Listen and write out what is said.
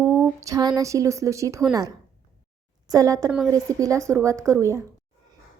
खूप छान अशी लुसलुशीत होणार. चला तर मग रेसिपीला सुरुवात करूया.